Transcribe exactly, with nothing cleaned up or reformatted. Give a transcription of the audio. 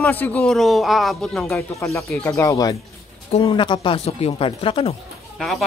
Siguro aabot ng ganito kalaki, kagawad, kung nakapasok yung fire truck, ano? Nakapasok.